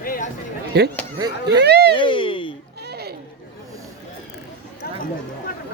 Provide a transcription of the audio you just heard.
ஏ. ஏய்.